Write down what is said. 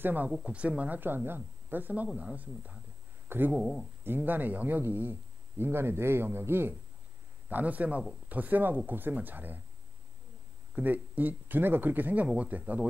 덧셈하고 곱셈만 할 줄 알면 뺄셈하고 나눗셈은 다 돼. 그리고 인간의 영역이, 인간의 뇌 영역이 나눗셈하고 덧셈하고 곱셈만 잘해. 근데 이 두뇌가 그렇게 생겨 먹었대. 나도.